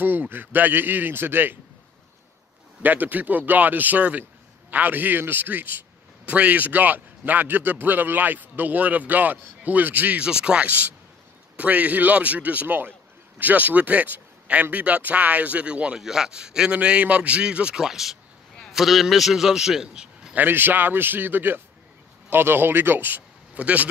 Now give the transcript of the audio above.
Food that you're eating today, that the people of God is serving out here in the streets. Praise God. Now give the bread of life, the word of God, who is Jesus Christ. Pray he loves you this morning. Just repent and be baptized, every one of you, in the name of Jesus Christ, for the remissions of sins, and he shall receive the gift of the Holy Ghost. For this